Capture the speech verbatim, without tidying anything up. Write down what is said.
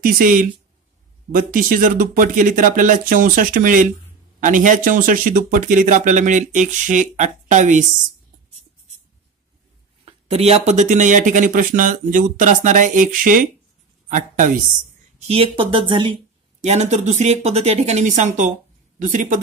बत्तीस येईल. बत्तीसशे जर दुप्पट केली तर आपल्याला चौसष्ट मिळेल आणि ह्या चौसष्टची दुप्पट केली तर आपल्याला मिळेल एकशे अठ्ठावीस. तर या पद्धतीने या ठिकाणी प्रश्न म्हणजे उत्तर असणार आहे एकशे अठ्ठावीस. ही एक पद्धत झाली. यानंतर दुसरी एक पद्धत या ठिकाणी मी सांगतो. दुसरी पद्धत.